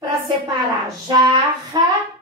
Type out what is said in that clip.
Para separar jarra.